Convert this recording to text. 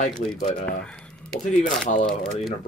Likely, but we'll take even a holo or even a.